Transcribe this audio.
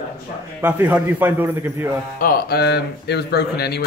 Matthew, how did you find building the computer? Oh, it was broken anyway.